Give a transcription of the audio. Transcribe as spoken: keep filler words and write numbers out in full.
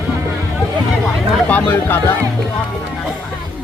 ปลามือกลับแล้ว